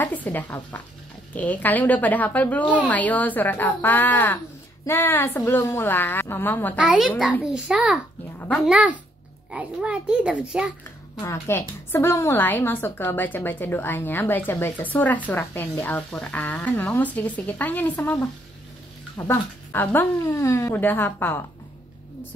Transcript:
Pasti sudah hafal. Oke, kalian udah pada hafal belum? Ayo, surat apa? Nah, sebelum mulai, Mama mau tanya dulu Alif tak bisa. Ya, Abang. Anas. Tidak bisa. Oke, sebelum mulai masuk ke baca-baca doanya, baca-baca surah-surah pendek Al-Quran, Mama mau sedikit-sedikit tanya nih sama Abang. Abang udah hafal?